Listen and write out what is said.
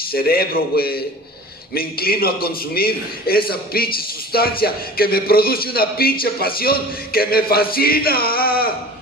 Cerebro, güey. Me inclino a consumir esa pinche sustancia que me produce una pinche pasión que me fascina.